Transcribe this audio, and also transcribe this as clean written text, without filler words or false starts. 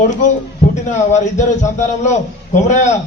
కొడుకు పుట్టిన వారి ఇద్దరు సంతానంలో కొమరయ్య.